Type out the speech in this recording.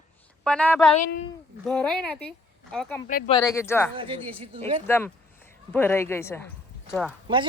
પણ આ ભાવિન ભરાઈ નથી, હવે કમ્પ્લીટ ભરાઈ ગઈ. જો આ. એકદમ ભરાઈ ગઈ છે, જો આ.